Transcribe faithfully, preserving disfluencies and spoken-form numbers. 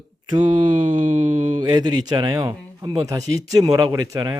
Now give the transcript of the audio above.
두 애들이 있잖아요. 네. 한번 다시 it's 뭐라고 그랬잖아요.